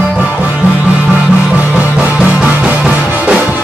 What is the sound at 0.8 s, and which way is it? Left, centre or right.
Music, right.